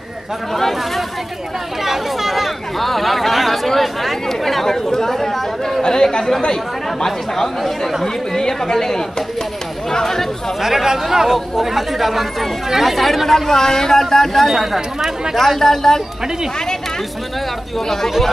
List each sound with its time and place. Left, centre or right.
0.6 s speech: centre
1.9 s speech: centre
4.6 s speech: centre
5.8 s speech: left
7.1 s speech: centre
10.6 s speech: centre
11.3 s speech: centre
13.5 s speech: centre
14.5 s speech: centre
15.3 s speech: centre